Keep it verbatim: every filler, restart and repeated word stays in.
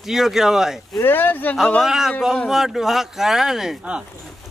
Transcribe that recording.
કહેવાય. અમારા ગામમાં ડોહા ખરા ને.